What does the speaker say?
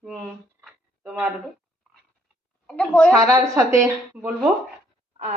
তোমার সারার সাথে বলবো।